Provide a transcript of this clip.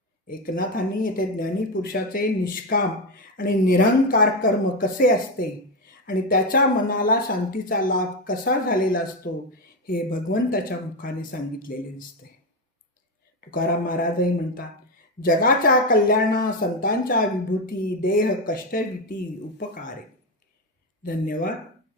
एकनाथांनी येथे ज्ञानी पुरुषाचे निष्काम आणि निरहंकार कर्म कसे असते आणि त्याच्या मनाला शांतीचा लाभ कसा झालेला असतो हे भगवंताच्या मुखाने सांगितलेले दिसते. तुकाराम महाराजही म्हणतात, जगाच्या कल्याणा संतांच्या विभूती देह कष्टविती उपकारे. धन्यवाद.